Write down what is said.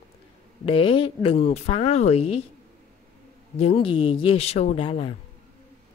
để đừng phá hủy những gì Giêsu đã làm.